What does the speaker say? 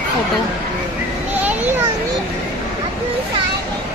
Photo.